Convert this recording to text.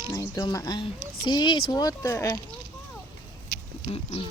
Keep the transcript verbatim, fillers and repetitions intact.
May dumaan. See, it's water. Mm-mm.